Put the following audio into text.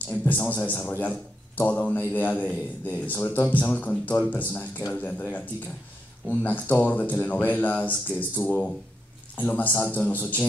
Empezamos a desarrollar toda una idea sobre todo empezamos con todo el personaje que era el de André Gatica, un actor de telenovelas que estuvo en lo más alto en los 80.